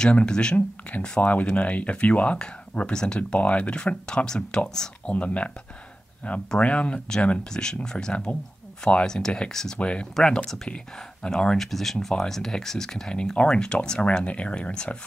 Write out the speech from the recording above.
German position can fire within a view arc represented by the different types of dots on the map. Now, brown German position, for example, fires into hexes where brown dots appear. An orange position fires into hexes containing orange dots around the area and so